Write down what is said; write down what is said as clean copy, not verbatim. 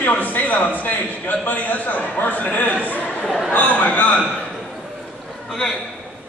Be able to say that on stage. Gut buddy, that sounds worse than it is. Oh my God. Okay.